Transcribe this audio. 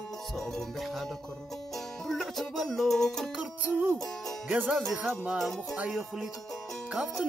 ሰጎምቢሕካ ደኮሮ ብልዕ ትበሎ ቅርቅርቱ ገዛ ዚኻ ማሙኽ ኣዮ ኩሊቱ ካብቲ።